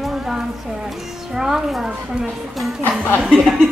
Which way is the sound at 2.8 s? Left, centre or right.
Left.